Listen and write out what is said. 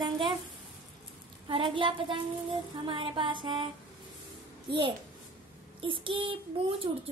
पतंग है। और अगला पतंग हमारे पास है ये, इसकी पूंछ उड़।